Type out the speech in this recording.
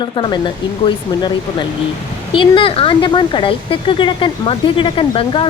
പുലർത്തണമെന്ന് ഇൻകോയിസ് മുന്നറിയിപ്പ് നൽകി. ഇന്ന് ആൻഡമാൻ കടൽ, തെക്ക് കിഴക്കൻ മധ്യകിഴക്കൻ ബംഗാൾ.